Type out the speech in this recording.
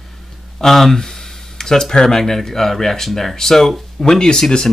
So that's paramagnetic reaction there. So when do you see this in